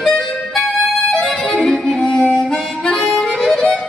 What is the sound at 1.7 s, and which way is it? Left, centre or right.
Music, centre.